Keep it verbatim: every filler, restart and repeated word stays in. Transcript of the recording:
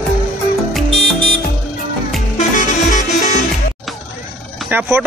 यहाँ फोटो।